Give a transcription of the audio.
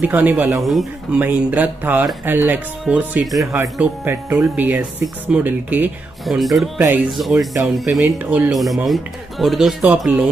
दिखाने वाला हूं Mahindra Thar LX 4 seater hardtop petrol BS6 model के on road price और डाउन पेमेंट और लोन अमाउंट। और दोस्तों आप लोन